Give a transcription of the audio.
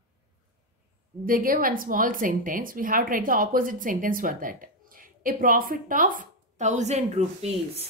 They gave one small sentence. We have to write the opposite sentence for that. A profit of 1000 rupees.